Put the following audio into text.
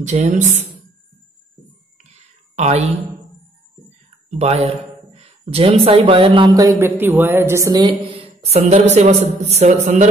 James I Bayer. James I Bayer नाम का एक व्यक्ति हुआ है जिसने संदर्भ